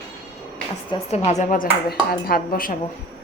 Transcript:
আস্তে আস্তে ভাজা ভাজা হবে। আর ভাত বসাবো।